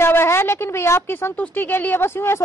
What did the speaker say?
जावे है, लेकिन भाई आपकी संतुष्टि के लिए बस यूं।